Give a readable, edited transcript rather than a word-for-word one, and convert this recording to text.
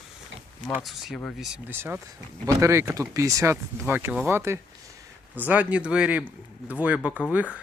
Maxus EV80. Батарейка тут 52 кВт. Задні двері, двоє бокових.